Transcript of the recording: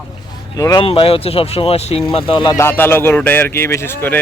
নুরাম ভাই হচ্ছে সবসময় শিং মাথাওয়ালা দাঁতালো গরুটাই আর কি বিশেষ করে।